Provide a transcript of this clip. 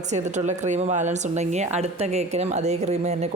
ചെയ്തിട്ടുള്ള cream balance ഉണ്ടെങ്കിൽ അടുത്ത കേക്കിനും അതേ ക്രീം തന്നെ.